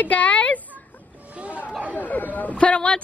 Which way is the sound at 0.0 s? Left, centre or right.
Left.